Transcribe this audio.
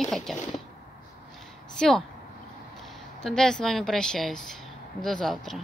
Не хотят. Все. Тогда я с вами прощаюсь. До завтра.